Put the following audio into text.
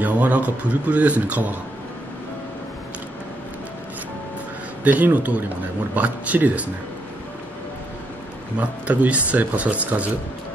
柔らかプルプルですね、皮が。で、火の通りもね、これバッチリですね。全く一切パサつかず。